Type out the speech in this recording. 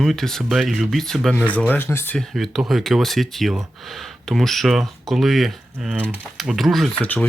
Цінуйте себе і любіть себе в незалежності від того, яке у вас є тіло. Тому що коли одружується чоловік,